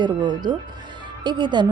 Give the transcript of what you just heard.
ಇರ್ಬೋದು. ಈಗ ಇದನ್ನು.